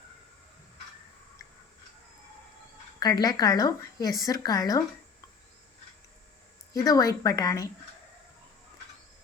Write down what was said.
ಕಡಲೆಕಾಳು, ಹೆಸ್ರು ಕಾಳು, ಇದು ವೈಟ್ ಬಟಾಣಿ.